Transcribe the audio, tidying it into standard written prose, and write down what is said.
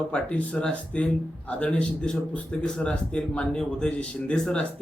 Patil sir असतील, आदरणीय सिद्धेश्वर पुस्तके सर असतील, माननीय उदयजी शिंदे सर असतील.